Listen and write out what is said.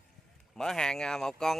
Mở hàng một con.